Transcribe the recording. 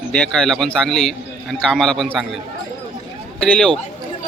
देखायला पण चांगली आहे आणि कामाला पण चांगली आहे. दिले हो.